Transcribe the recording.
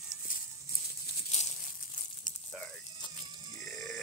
All right. Yeah.